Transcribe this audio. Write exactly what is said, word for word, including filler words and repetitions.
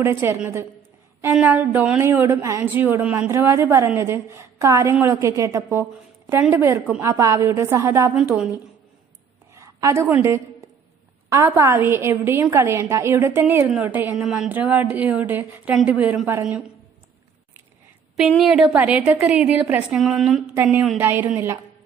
ചേർന്നത്. എന്നാൽ ഡോണയോടും ആൻജിയോടും മന്ത്രവാദി പറഞ്ഞത് കാര്യങ്ങളൊക്കെ കേട്ടപ്പോൾ രണ്ടുപേർക്കും ആ പാവയോട് സഹതാപം തോന്നി. അതുകൊണ്ട് ആ പാവയെ എവിടെയും കളയണ്ട, ഇവിടെ തന്നെ ഇരുന്നോട്ടെ എന്ന് മന്ത്രവാദിയോട് രണ്ടുപേരും പറഞ്ഞു. പിന്നീട് പറയത്തക്ക രീതിയിൽ പ്രശ്നങ്ങളൊന്നും തന്നെ ഉണ്ടായിരുന്നില്ല.